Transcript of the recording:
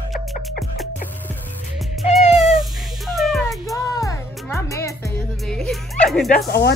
Oh my God. My man says it's big. That's all.